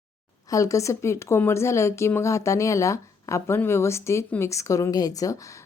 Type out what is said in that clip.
हलकंसं पीठ कोमट झालं की मग हाताने याला आपण व्यवस्थित मिक्स करून घ्यायचं.